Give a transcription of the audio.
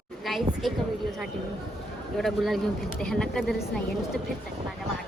Guys, एका व्हिडिओसाठी मी एवढा गुलाल घेऊन फिरते. ह्यांना कदरच नाही आहे, नुसतं फिरतात माझ्या मागे.